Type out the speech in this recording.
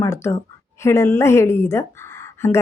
ಮಾಡ್ತೋ ಹೇಳೆಲ್ಲ ಹೇಳಿ ಇದ. ಹಂಗಾಗಿ.